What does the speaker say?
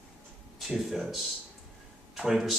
2/5. 20%